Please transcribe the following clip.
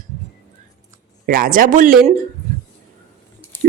রাজা বললেন,